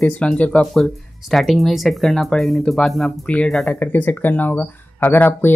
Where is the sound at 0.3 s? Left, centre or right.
Centre.